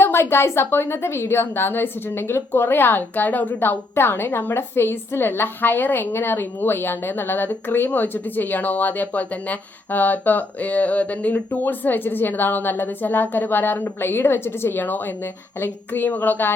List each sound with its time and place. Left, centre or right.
0.0 s a woman's voice: left